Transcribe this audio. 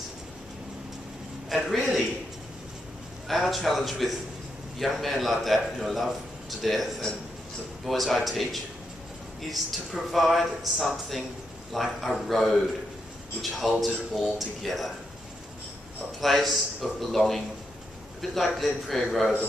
And really, our challenge with a young man like that, you know, love to death, and the boys I teach, is to provide something like a road which holds it all together. A place of belonging, a bit like Glenferrie Road, the